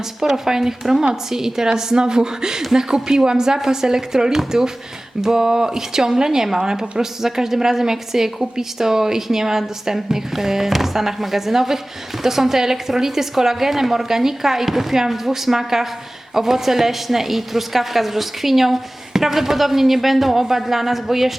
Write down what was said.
Sporo fajnych promocji i teraz znowu nakupiłam zapas elektrolitów, bo ich ciągle nie ma. One po prostu za każdym razem, jak chcę je kupić, to ich nie ma dostępnych na stanach magazynowych. To są te elektrolity z kolagenem Organika i kupiłam w dwóch smakach, owoce leśne i truskawka z brzoskwinią. Prawdopodobnie nie będą oba dla nas, bo jeszcze